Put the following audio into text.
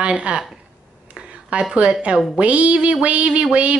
Up. I put a wavy, wavy, wavy.